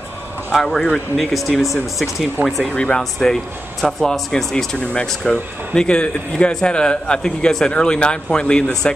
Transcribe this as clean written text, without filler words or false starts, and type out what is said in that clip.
All right, we're here with Nika Stevenson with 16 points, 8 rebounds today. Tough loss against Eastern New Mexico. Nika, you guys had I think you guys had an early 9-point lead in the second.